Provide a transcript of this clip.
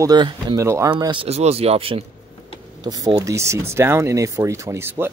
Shoulder and middle armrest, as well as the option to fold these seats down in a 40-20 split.